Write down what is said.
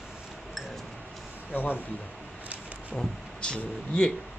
要换笔了。哦，子夜。